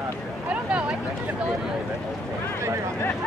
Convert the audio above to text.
I don't know. I think they're still.